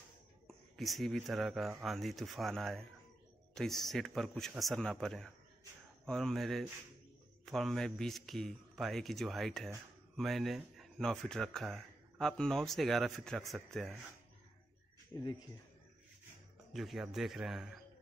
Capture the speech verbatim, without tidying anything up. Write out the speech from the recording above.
किसी भी तरह का आंधी तूफान आए तो इस सेट पर कुछ असर ना पड़े। और मेरे फॉर्म में बीच की पाए की जो हाइट है मैंने नौ फीट रखा है, आप नौ से ग्यारह फीट रख सकते हैं। ये देखिए जो कि आप देख रहे हैं।